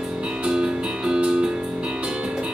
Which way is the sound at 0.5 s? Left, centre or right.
Centre.